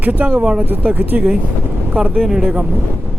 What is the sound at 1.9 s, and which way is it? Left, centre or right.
Speech, right.